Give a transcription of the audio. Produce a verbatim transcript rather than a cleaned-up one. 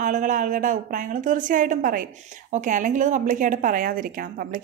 ആളുകൾ ആളുകളുടെ അഭിപ്രായങ്ങൾ തീർച്ചയായിട്ടും പറയും. ഓക്കെ, അല്ലെങ്കിൽ അത് പബ്ലിക്കായിട്ട് പറയാതിരിക്കണം. പബ്ലിക്.